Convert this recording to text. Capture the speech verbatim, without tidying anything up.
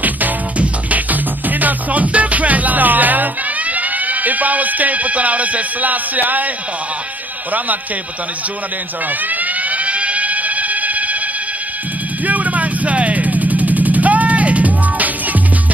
In a some different style. If I was Capleton, I would have said Selassie I. But I'm not Capleton, it's Junior Dangerous. You the man say, hey!